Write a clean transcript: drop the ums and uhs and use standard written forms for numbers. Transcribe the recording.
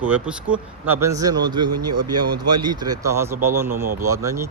Випуску на бензиновому двигуні об'ємом 2 літри та газобалонному обладнанні.